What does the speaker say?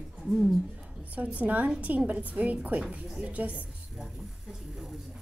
So it's 19, but it's very quick. You just.